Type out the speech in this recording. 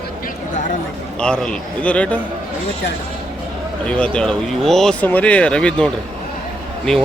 ಇದು ಆರಲ್ಲ ಐತಿ. ಆರಲ್. ಇದು ರೇಟು? 52. 52. ಈ ಓಸು ಮರಿ ರವಿದ್ ನೋಡ್ರಿ ನೀವು.